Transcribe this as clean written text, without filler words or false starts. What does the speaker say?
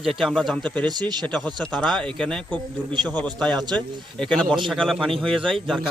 যেটা আমরা জানতে পেরেছি সেটা হচ্ছে তারা এখানে খুব দুর্বিষহ অবস্থায় আছে। এখানে বর্ষাকালে পানি হয়ে যায়, যার।